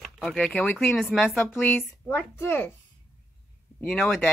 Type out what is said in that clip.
Okay, can we clean this mess up, please? What's this? You know what that